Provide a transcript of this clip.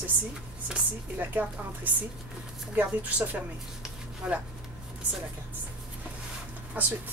Ceci, ceci, et la carte entre ici pour garder tout ça fermé. Voilà, c'est ça la carte. Ensuite,